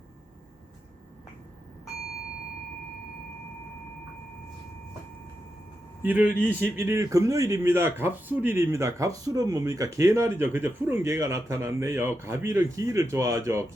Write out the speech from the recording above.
1월 21일 금요일입니다. 갑술일입니다. 갑술은 뭡니까? 개날이죠. 그죠? 푸른 개가 나타났네요. 갑일은 기를 좋아하죠.